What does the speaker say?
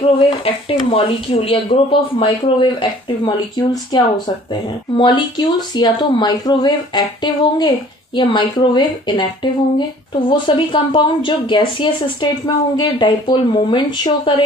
Microwave active molecule या group of microwave active molecules क्या हो सकते हैं? मॉलिक्यूल्स या तो माइक्रोवेव एक्टिव होंगे या माइक्रोवेव इनएक्टिव होंगे। तो वो सभी कंपाउंड जो गैसियस स्टेट में होंगे, dipole moment show.